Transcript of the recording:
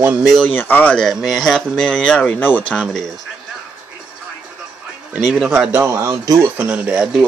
1 million, all that, man. Half a million, y'all already know what time it is. And even if I don't do it for none of that. I do